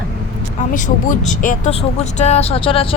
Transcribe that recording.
আমি সবুজ, এত সবুজটা সচরাচর।